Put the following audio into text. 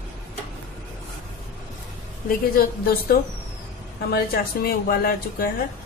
देखिए जो दोस्तों, हमारे चाशनी में उबाल आ चुका है।